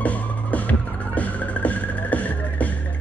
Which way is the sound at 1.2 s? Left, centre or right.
Left.